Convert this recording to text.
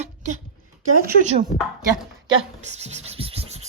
Gel. Gel çocuğum. Gel. Gel. Pis, pis, pis, pis, pis, pis.